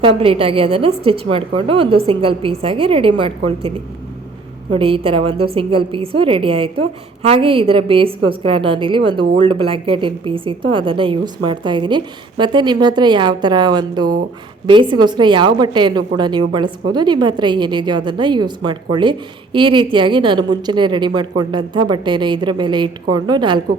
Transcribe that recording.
ಕಂಪ್ಲೀಟಾಗಿ ಅದನ್ನು ಸ್ಟಿಚ್ ಮಾಡಿಕೊಂಡು ಒಂದು ಸಿಂಗಲ್ ಪೀಸಾಗಿ ರೆಡಿ ಮಾಡ್ಕೊಳ್ತೀನಿ. ನೋಡಿ, ಈ ಥರ ಒಂದು single piece ready ಆಯಿತು. ಹಾಗೆ ಇದರ ಬೇಸ್ಗೋಸ್ಕರ ನಾನಿಲ್ಲಿ ಒಂದು ಓಲ್ಡ್ ಬ್ಲ್ಯಾಂಕೆಟಿನ ಪೀಸ್ ಇತ್ತು, ಅದನ್ನು ಯೂಸ್ ಮಾಡ್ತಾಯಿದ್ದೀನಿ. ಮತ್ತು ನಿಮ್ಮ ಹತ್ರ ಯಾವ ಥರ ಒಂದು ಬೇಸ್ಗೋಸ್ಕರ ಯಾವ ಬಟ್ಟೆಯನ್ನು ಕೂಡ ನೀವು ಬಳಸ್ಬೋದು. ನಿಮ್ಮ ಹತ್ರ ಏನಿದೆಯೋ ಅದನ್ನು ಯೂಸ್ ಮಾಡ್ಕೊಳ್ಳಿ. ಈ ರೀತಿಯಾಗಿ ನಾನು ಮುಂಚೆನೇ ರೆಡಿ ಮಾಡಿಕೊಂಡಂಥ ಬಟ್ಟೆಯನ್ನು ಇದರ ಮೇಲೆ ಇಟ್ಕೊಂಡು ನಾಲ್ಕು.